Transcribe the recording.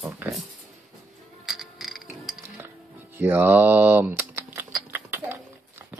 Okay. Yum.